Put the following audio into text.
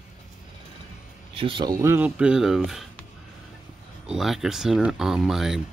Just a little bit of lacquer thinner on my